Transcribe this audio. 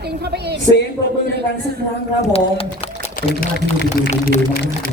เสียงปรบมือดังๆสักครั้งครับผมเป็นภาพที่ดีดีมากๆ